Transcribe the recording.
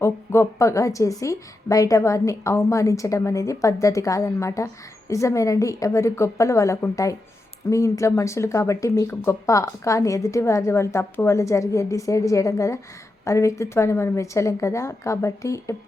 గొప్పగా చేసి బయట వారిని అవమానించడం అనేది పద్ధతి కాదనమాట. నిజమేనండి, ఎవరి గొప్పలు వాళ్ళకు ఉంటాయి. మీ ఇంట్లో మనుషులు కాబట్టి మీకు గొప్ప, కానీ ఎదుటి వారి వాళ్ళ తప్పు వల్ల జరిగే డిసైడ్ చేయడం కదా, వారి వ్యక్తిత్వాన్ని మనం మెచ్చలేం కదా. కాబట్టి.